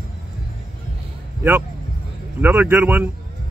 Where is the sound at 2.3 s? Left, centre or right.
Centre.